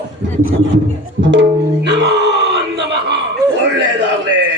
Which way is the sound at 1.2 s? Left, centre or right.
Right.